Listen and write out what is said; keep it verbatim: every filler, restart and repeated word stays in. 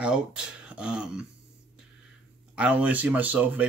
Out. Um, I don't really see myself